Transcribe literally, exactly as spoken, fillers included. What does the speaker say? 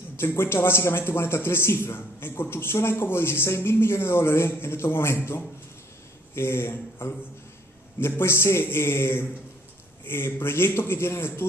Se encuentra básicamente con estas tres cifras. En construcción hay como dieciséis mil millones de dólares en estos momentos. Eh, después, eh, eh, proyectos que tienen estudios.